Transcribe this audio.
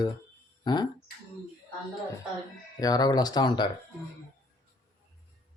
ఆ? అందరూ వస్తారు. ఎవరో ఒకళ్ళు వస్తూ ఉంటారు.